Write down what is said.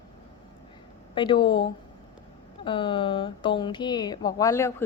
ไปดูตรงที่บอกว่าเลือก